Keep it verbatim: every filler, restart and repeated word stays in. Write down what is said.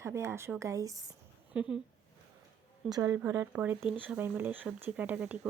খাবে আসো গাইস। জল ভরার পরের দিন সবাই মিলে সবজি কাটাকাটি।